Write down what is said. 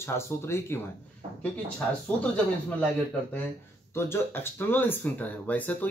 क्षारसूत्र ही क्यों है? क्योंकि क्षारसूत्र जब इसमें लाइगेट करते हैं तो जो एक्सटर्नल स्फिंक्टर है, वैसे तो